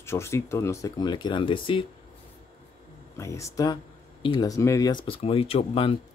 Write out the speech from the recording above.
Chorcitos, no sé cómo le quieran decir. Ahí está. Y las medias, pues como he dicho, van.